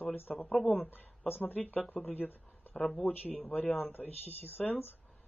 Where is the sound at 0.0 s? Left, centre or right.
Left.